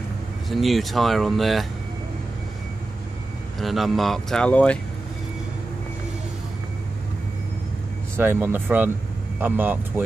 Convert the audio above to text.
There's a new tyre on there and an unmarked alloy. Same on the front, unmarked wheel.